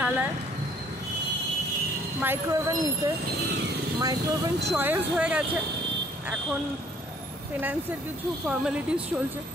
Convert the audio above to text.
Micro oven নিতে, micro oven choice হয়ে গেছে, এখন ফিনান্সের কিছু ফর্মালিটিস চলছে।